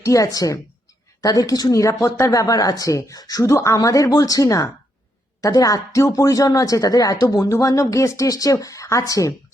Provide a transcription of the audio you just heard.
আছে, তাদের কিছু নিরাপত্তার ব্যাপার আছে। শুধু আমাদের বলছি না, তাদের আত্মীয় পরিজন আছে, তাদের এত বন্ধু বান্ধব গেস্ট এসছে আছে।